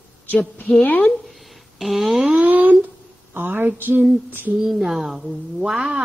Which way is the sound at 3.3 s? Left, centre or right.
Right.